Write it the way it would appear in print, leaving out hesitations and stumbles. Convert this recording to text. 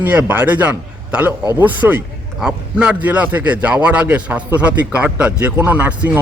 নিয়ে বাইরে যান, তাহলে অবশ্যই আপনার জেলা থেকে যাওয়ার আগে স্বাস্থ্যসাথী কার্ডটা যে কোনো নার্সিং।